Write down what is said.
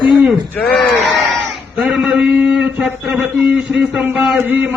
Dharmaveer Chhatrapati Shri Sambhaji.